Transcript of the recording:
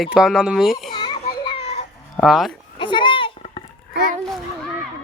দেখতে পাও না তুমি? আর।